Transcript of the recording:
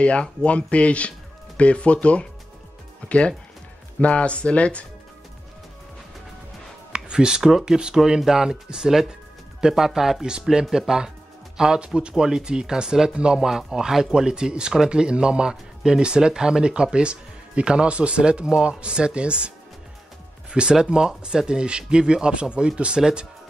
One page per photo. Okay, now select, if you scroll, keep scrolling down, select paper type is plain paper. Output quality, you can select normal or high quality. It's currently in normal. Then you select how many copies. You can also select more settings. If you select more settings, it give you option for you to select.